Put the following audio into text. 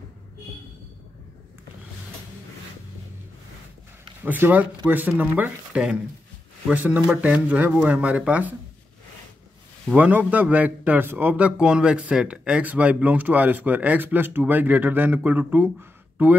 उसके बाद question number 10, question number 10 जो है वो है हमारे पास, one of the vectors of the convex set x y belongs to R square, x plus 2y greater than equal to 2, 2।